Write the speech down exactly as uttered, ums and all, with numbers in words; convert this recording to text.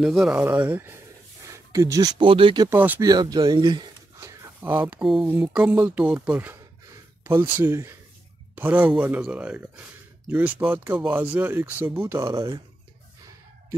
नज़र आ रहा है कि जिस पौधे के पास भी आप जाएंगे आपको मुकम्मल तौर पर फल से भरा हुआ नज़र आएगा, जो इस बात का वाज़ेह एक सबूत आ रहा है। कि।